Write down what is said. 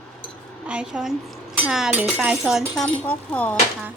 ปลายช้อนชาหรือปลายช้อนส้อมก็พอค่ะ